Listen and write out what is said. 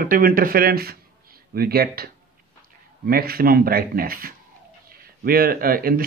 Interference, we get maximum brightness, where in this